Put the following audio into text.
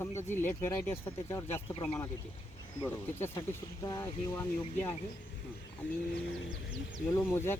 समजा जी late variety असतात त्याच्यावर जास्त प्रमाणात येते. त्याच्यासाठी सुद्धा हे वाण योग्य आहे. आणि येलो मोझॅक.